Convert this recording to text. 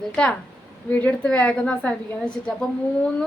കേട്ടാ. വീഡിയോ എടുത്ത് വേഗം ഒന്ന് അവസാനിപ്പിക്കാന്ന് വെച്ചിട്ട്. അപ്പോൾ 3.